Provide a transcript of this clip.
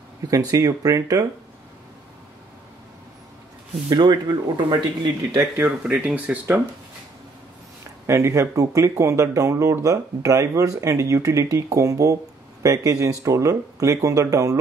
You can see your printer. Below it will automatically detect your operating system, and you have to click on the download the drivers and utility combo package installer. Click on the download.